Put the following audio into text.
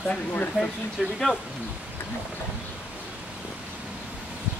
Thank you for your patience. Here we go.